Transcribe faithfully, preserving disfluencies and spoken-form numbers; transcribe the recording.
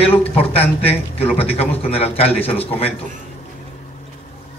Algo importante que lo platicamos con el alcalde y se los comento.